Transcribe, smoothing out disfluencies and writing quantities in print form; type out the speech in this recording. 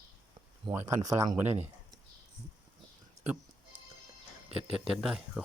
หมอยพันธุ์ฝรั่งพุ่นเด้นี่ อึ๊บ เด็ดเด็ดเด็ดเลย